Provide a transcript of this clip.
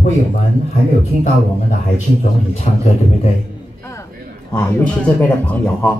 会友们还没有听到我们的海青总理唱歌，对不对？啊，尤其这边的朋友哈。